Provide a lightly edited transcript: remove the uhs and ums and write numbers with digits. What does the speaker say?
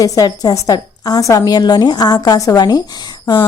చేస్తాడు. ఆ సమయంలోనే ఆకాశవాణి.